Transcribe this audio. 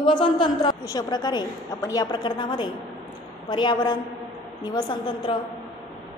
निवसनतंत्र. अशा प्रकारे आपण या प्रकरणामध्ये पर्यावरण, निवसनतंत्र.